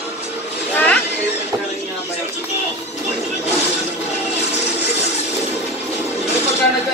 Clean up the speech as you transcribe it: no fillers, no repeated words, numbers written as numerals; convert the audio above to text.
Ha?